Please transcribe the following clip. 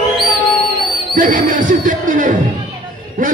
Déjame decirte algo.